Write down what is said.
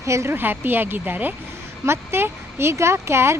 ಎಲ್ಲರೂ ಹ್ಯಾಪಿಯಾಗಿದ್ದಾರೆ. ಮತ್ತು ಈಗ ಕ್ಯಾರ್.